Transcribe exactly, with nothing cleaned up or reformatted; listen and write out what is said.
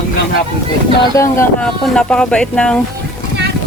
Hanggang hapon po. Umaga hanggang hapon. Napakabait ng